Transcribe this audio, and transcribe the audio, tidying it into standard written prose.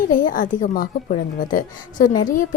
நீரை அதிகமாக புழங்குவது. ஸோ நிறைய பேர்.